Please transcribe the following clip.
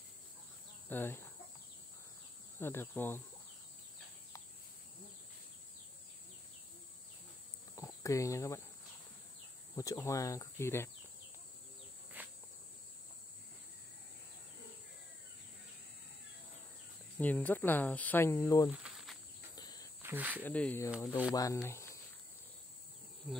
Đây, rất đẹp luôn. Ok nha các bạn. Một chậu hoa cực kỳ đẹp. Nhìn rất là xanh luôn. Mình sẽ để ở đầu bàn này.